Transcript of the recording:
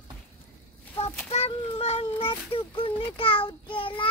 पप्पा, मला दुखून.